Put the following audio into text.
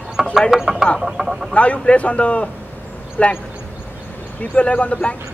Slide it. Now you place on the plank. Keep your leg on the plank.